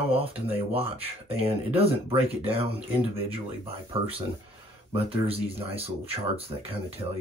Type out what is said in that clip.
How often they watch, and it doesn't break it down individually by person, but there's these nice little charts that kind of tell